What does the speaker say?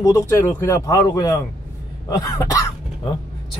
모독죄로 그냥 바로 그냥 어?